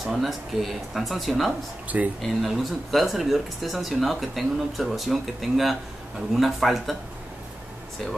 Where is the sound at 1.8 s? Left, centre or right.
Right.